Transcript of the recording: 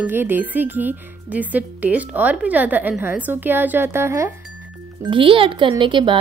देसी घी, जिससे टेस्ट और भी ज़्यादा एनहांस होके आ जाता है। घी ऐड करने के बाद।